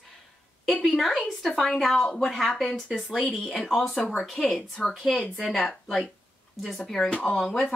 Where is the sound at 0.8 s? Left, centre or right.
Centre.